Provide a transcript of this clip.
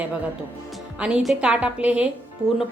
आहे बघा तो. आणि इथे काठ आपले हे पूर्ण.